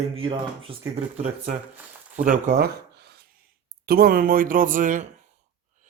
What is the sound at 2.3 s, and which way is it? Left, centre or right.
Speech, right.